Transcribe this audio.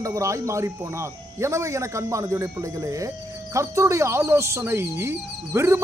கொண்டவராய் மாறிப்போனார். எனவே எனக்கு அன்பான தேவனுடைய பிள்ளைகளே, கர்த்தருடைய ஆலோசனை வெறும.